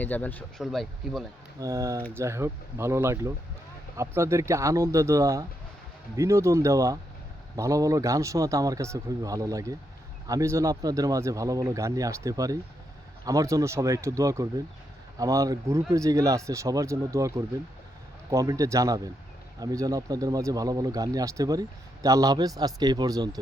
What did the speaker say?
যাবেন। সোহেল ভাই, কি বলেন? যাই হোক, ভালো লাগলো। আপনাদেরকে আনন্দ দেওয়া, বিনোদন দেওয়া, ভালো ভালো গান শোনাতে আমার কাছে খুবই ভালো লাগে। আমি যেন আপনাদের মাঝে ভালো ভালো গান নিয়ে আসতে পারি, আমার জন্য সবাই একটু দোয়া করবেন। আমার গ্রুপে যেগুলো আছে সবার জন্য দোয়া করবেন, কমেন্টে জানাবেন, আমি যেন আপনাদের মাঝে ভালো ভালো গান নিয়ে আসতে পারি। তা আল্লাহ হাফেজ, আজকে এই পর্যন্ত।